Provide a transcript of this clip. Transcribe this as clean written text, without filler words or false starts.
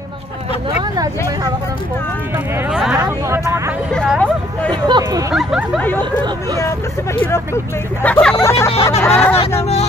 Ano, lagi may hawak ng phone. Ayoko umiyak kasi mahirap mag-makeup.